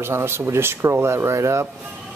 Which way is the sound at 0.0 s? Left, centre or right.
Right.